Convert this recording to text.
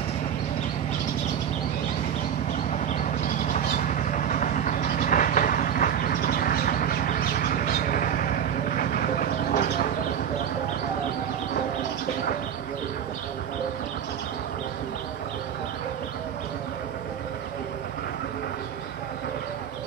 (no speech)